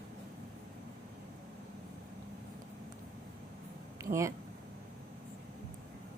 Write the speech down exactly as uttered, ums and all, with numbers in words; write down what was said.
อย่างเงี้ย